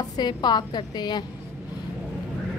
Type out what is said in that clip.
से पाक करते हैं।